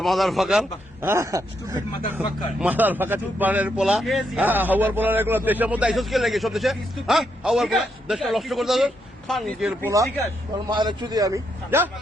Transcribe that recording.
Mother ফাকার, mother ফাঁকা চুতমানের পোলা, হ্যাঁ, হাওয়ার পোলার এগুলো দেশের মধ্যে আইসস কে লাগে সব দেশে? হ্যাঁ, হাওয়ার পোলা দেশটা নষ্ট করতে খানকের পোলা, তোর মায়ের চুদি আমি যা।